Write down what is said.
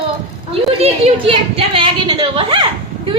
Cutie cutie একটা bag এনে দেবো। হ্যাঁ, তুমি।